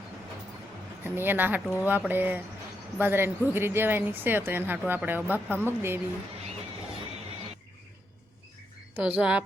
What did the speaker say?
અને એના હાટું આપણે બાજરાની ઘૂઘરી દેવાની છે, તો એના હાટું આપણે બાફા મૂકી દેવી. તો જો.